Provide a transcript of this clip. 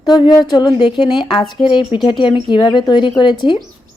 তো ভিউয়ার, চলুন দেখে নেই আজকের এই পিঠাটি আমি কিভাবে তৈরি করেছি।